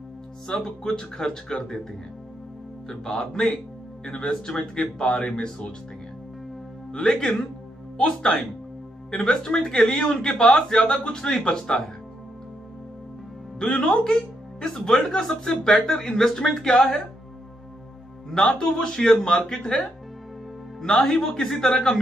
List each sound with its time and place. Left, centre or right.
0.5 s speech: centre
2.9 s speech: centre
6.9 s speech: left
13.6 s speech: left
18.6 s speech: centre
21.0 s speech: centre